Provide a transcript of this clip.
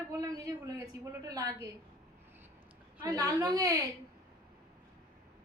বললাম, নিজে ভুলে গেছি, বললো ওটা লাগে। আর লাল রঙের।